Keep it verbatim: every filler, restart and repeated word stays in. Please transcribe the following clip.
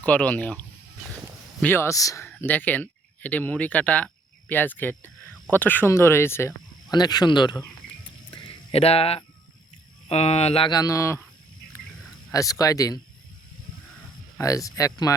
করণীয়। ভিউয়ার্স দেখেন, এটি মুড়ি কাটা পেঁয়াজ ক্ষেত কত সুন্দর হয়েছে, অনেক সুন্দর। এটা লাগানো আজ কয়দিন, আজ এক মাস।